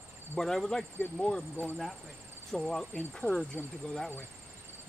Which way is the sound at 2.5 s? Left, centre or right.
Centre.